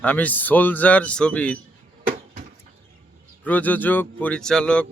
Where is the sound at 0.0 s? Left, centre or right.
Centre.